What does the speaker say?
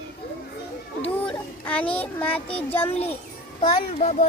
धूळ आणि माती जमली, पण.